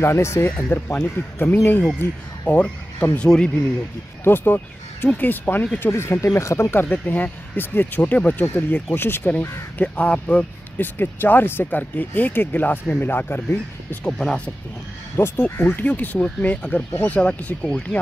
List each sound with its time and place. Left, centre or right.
0.0 s speech: left
0.5 s speech: left
4.2 s speech: left
5.8 s speech: left
6.7 s speech: left
9.8 s speech: centre
11.0 s speech: left
14.1 s speech: centre
15.1 s speech: left
15.5 s speech: left